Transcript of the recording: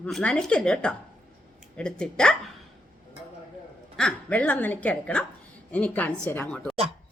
നനയ്ക്കല്ലേ കേട്ടോ. എടുത്തിട്ട് വെള്ളം നനയ്ക്കെടുക്കണം. ഇനി കാണിച്ചു തരാം അങ്ങോട്ട്.